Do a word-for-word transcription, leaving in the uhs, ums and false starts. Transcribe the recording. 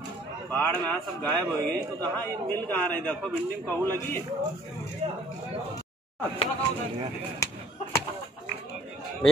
बाढ़ में सब गायब हो गई तो कहाँ ये मिल कहाँ रही? देखो भिंडी में कहूँ लगी।